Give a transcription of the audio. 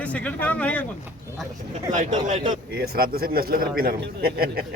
Cigarette पिणार नाही का कोण? हे श्राद्धासाठी नसलं तर पिणार मग.